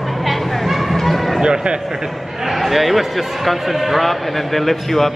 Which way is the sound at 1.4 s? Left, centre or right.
Right.